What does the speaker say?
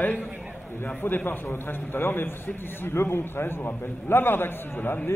Il y avait un faux départ sur le 13 tout à l'heure, mais c'est ici le bon 13, je vous rappelle, Lavardac Sivola, né